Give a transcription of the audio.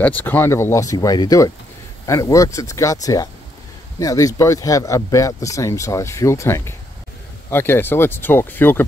That's kind of a lossy way to do it, and it works its guts out. Now, these both have about the same size fuel tank. Okay, so let's talk fuel capacity.